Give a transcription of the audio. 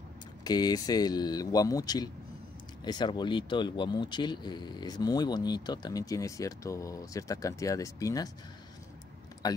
Que es el guamúchil. Ese arbolito, el guamúchil, es muy bonito, también tiene cierta cantidad de espinas. Al